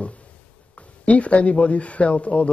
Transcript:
If anybody felt all